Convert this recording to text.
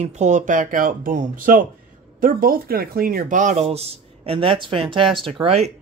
Pull it back out, boom. So they're both going to clean your bottles, and that's fantastic, right?